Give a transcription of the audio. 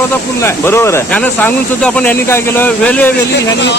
पूल नाही. बरोबर आहे. यांना सांगून सुद्धा आपण यांनी काय केलं, वेळोवेळी ह्यांनी.